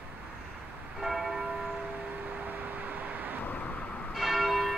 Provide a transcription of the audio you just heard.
(no speech)